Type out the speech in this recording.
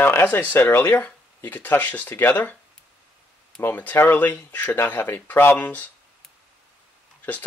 Now, as I said earlier, you could touch this together momentarily. You should not have any problems. Just